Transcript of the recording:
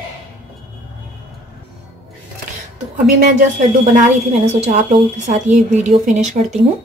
तो अभी मैं जस्ट लड्डू बना रही थी, मैंने सोचा आप लोगों के साथ ये वीडियो फिनिश करती हूँ।